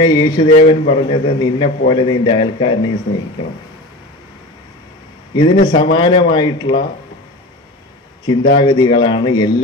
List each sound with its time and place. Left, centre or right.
0.0 s speech: centre
5.3 s a man's voice: centre
8.5 s speech: centre